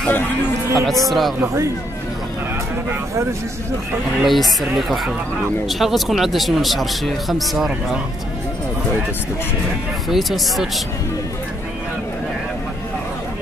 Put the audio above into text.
قلعة السراغنة. الله ييسر لك أخويا. شحال غتكون عندها شي من شهر؟ شي 5 4؟ فايتة 6 شهور. فايتة 6 شهور.